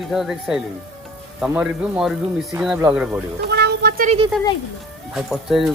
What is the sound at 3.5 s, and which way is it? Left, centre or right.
Child singing, right.